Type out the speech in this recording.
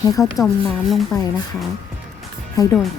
ให้เขาจมน้ำลงไปนะคะ ให้โดน